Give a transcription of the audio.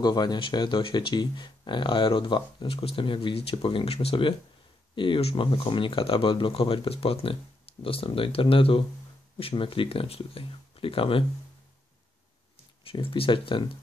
Logowania się do sieci Aero 2. W związku z tym, jak widzicie, powiększmy sobie i już mamy komunikat, aby odblokować bezpłatny dostęp do internetu, musimy kliknąć tutaj. Klikamy. Musimy wpisać ten